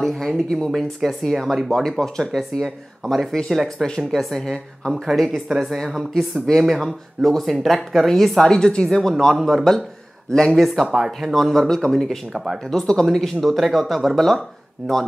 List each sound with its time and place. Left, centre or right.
0.0 s a sound: centre
0.7 s speech: centre
4.9 s speech: centre
8.5 s speech: centre